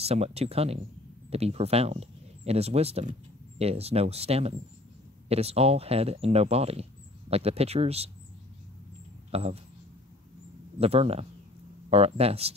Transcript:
Somewhat too cunning to be profound, and his wisdom is no stamen. It is all head and no body, like the pictures of Laverna, or at best